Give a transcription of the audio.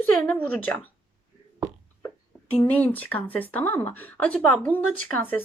Üzerine vuracağım. Dinleyin çıkan ses, tamam mı? Acaba bunda çıkan ses